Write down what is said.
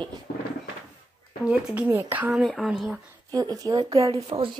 You have to give me a comment on here. If you like Gravity Falls.